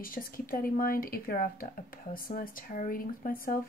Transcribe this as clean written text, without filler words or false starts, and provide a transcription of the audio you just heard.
Just keep that in mind if you're after a personalized tarot reading with myself.